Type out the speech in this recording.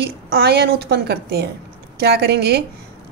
Ion उत्पन्न करते हैं। क्या करेंगे?